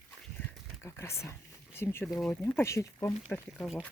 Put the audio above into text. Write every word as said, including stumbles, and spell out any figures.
Така краса. Всім чудового дня. Пишіть в коментах, яка у вас.